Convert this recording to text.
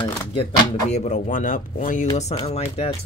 to get them to be able to one up on you or something like that.